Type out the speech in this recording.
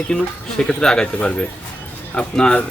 কিনুক, সেক্ষেত্রে আগাইতে পারবে। আপনার।